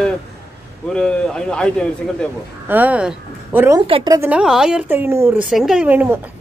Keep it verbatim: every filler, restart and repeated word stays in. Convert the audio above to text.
ஒரு ஐநூ- ஆயிரத்தி ஐநூறு செங்கல் தேவைப்படும். ஆ, ஒரு ரூம் கட்டுறதுன்னா ஆயிரத்தி ஐநூறு செங்கல் வேணுமா?